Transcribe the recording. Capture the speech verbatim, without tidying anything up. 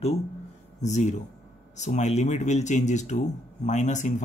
To zero. So my limit will changes to minus infinite.